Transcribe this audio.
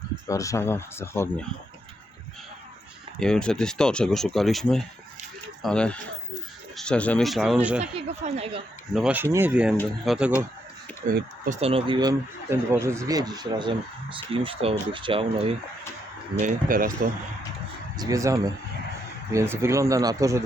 Warszawa Zachodnia. Nie wiem, czy to jest to, czego szukaliśmy, ale szczerze myślałem, że. Takiego fajnego. No właśnie nie wiem, dlatego postanowiłem ten dworzec zwiedzić razem z kimś, kto by chciał, no i my teraz to zwiedzamy. Więc wygląda na to, że